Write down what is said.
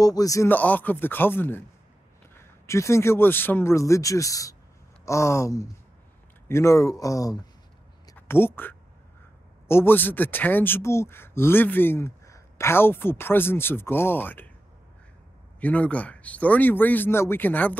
What was in the Ark of the Covenant? Do you think it was some religious, book? Or was it the tangible, living, powerful presence of God? You know, guys, the only reason that we can have the